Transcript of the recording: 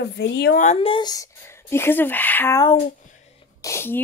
A video on this because of how cute.